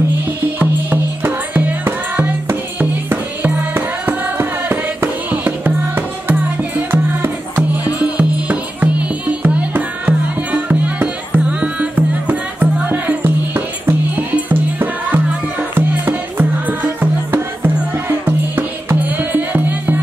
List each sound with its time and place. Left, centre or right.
0.4 s music: right